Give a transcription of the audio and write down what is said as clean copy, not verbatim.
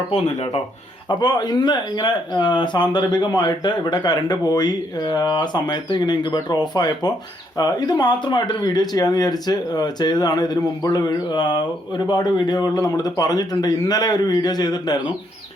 കുഴപ്പമൊന്നുമില്ല കേട്ടോ. അപ്പോൾ ഇന്ന് ഇങ്ങനെ സാന്ദർഭികമായിട്ട് ഇവിടെ കറണ്ട് പോയി, ആ സമയത്ത് ഇങ്ങനെ ഇൻക്യുബേറ്റർ ഓഫ് ആയപ്പോൾ ഇത് മാത്രമായിട്ടൊരു വീഡിയോ ചെയ്യാമെന്ന് വിചാരിച്ച് ചെയ്തതാണ്. ഇതിന് മുമ്പുള്ള ഒരുപാട് വീഡിയോകളിൽ നമ്മളിത് പറഞ്ഞിട്ടുണ്ട്. ഇന്നലെ ഒരു വീഡിയോ ചെയ്തിട്ടുണ്ടായിരുന്നു.